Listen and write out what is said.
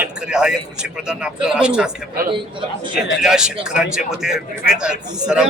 शेतकरी हा एक कृषीप्रधान आपला राष्ट्र असल्यामुळे इथल्या शेतकऱ्यांच्या मध्ये विविध स्तरावर.